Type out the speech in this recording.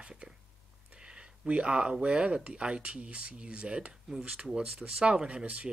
Africa. We are aware that the ITCZ moves towards the southern hemisphere